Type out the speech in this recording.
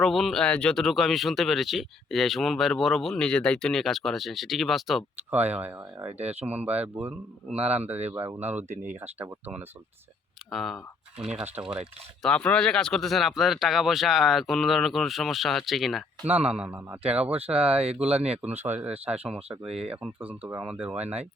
বড় বোন, যতটুকু আমি শুনতে পেরেছি যে সুমন ভাইয়ের বড় বোন নিজের দায়িত্ব নিয়ে কাজ করাচ্ছেন, সেটি কি বাস্তব? হয় হয় হয় হয়, এটা সুমন ভাইয়ের বোন, উনার আন্ডারে বা উনার অধীনে এই কাজটা বর্তমানে চলতেছে। উনি কাজটা করাইতেছে। তো আপনারা যে কাজ করতেছেন, আপনাদের টাকা পয়সা কোনো ধরনের কোনো সমস্যা হচ্ছে কিনা? না না না না না, টাকা পয়সা এগুলা নিয়ে কোনো সমস্যা এখন পর্যন্ত আমাদের হয় নাই।